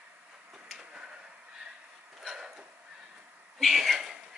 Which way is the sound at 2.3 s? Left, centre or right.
Centre.